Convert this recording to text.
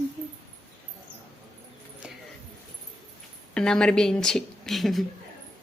અને અમારી બેન છે.